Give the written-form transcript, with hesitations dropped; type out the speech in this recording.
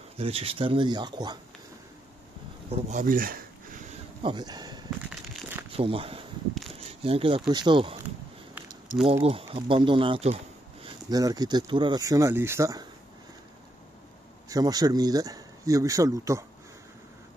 Delle cisterne di acqua, probabile. Vabbè, insomma, e anche da questo luogo abbandonato dell'architettura razionalista siamo a Sermide. Io vi saluto.